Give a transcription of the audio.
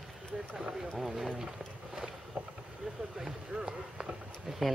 Is there somebody over I don't know. This looks like the girls. I can't.